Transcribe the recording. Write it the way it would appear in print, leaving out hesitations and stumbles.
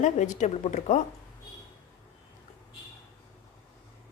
Vegetable போட்டிருக்கோம்.